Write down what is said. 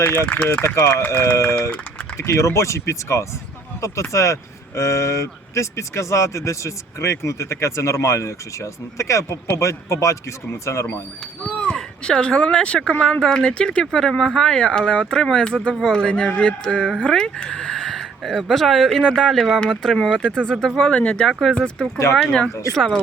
Як такий робочий підсказ. Тобто це десь підсказати, десь щось крикнути, таке це нормально, якщо чесно. Таке по-батьківському це нормально. Що ж, головне, що команда не тільки перемагає, але отримує задоволення від гри. Бажаю і надалі вам отримувати це задоволення. Дякую за спілкування Дякую вам теж. І слава.